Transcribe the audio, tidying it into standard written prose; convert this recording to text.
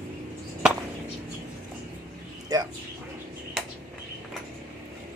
Yeah.